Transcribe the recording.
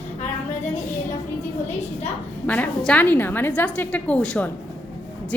আর আমরা জানি এল আকৃতি হলেই সেটা মানে জানি না, মানে জাস্ট একটা কৌশল।